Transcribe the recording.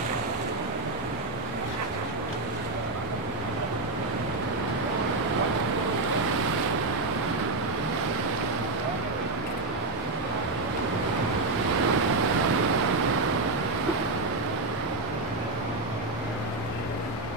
(no speech)